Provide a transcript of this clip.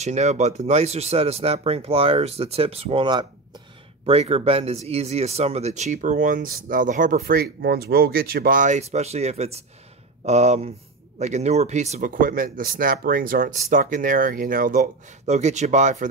You know, but the nicer set of snap ring pliers, the tips will not break or bend as easy as some of the cheaper ones. Now, the Harbor Freight ones will get you by, especially if it's like a newer piece of equipment. The snap rings aren't stuck in there. You know, they'll get you by for